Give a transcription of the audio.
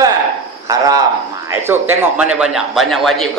Haram. Itu tengok mana banyak. Banyak wajib.